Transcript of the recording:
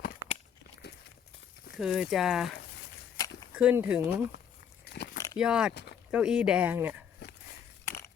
คือจะ ขึ้นถึง ยอดเก้าอี้แดงเนี่ย